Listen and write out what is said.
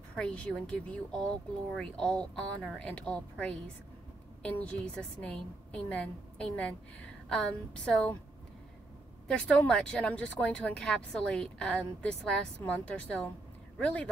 Praise you and give you all glory, all honor, and all praise. In Jesus' name, amen. Amen. So there's so much, and I'm just going to encapsulate this last month or so. Really, the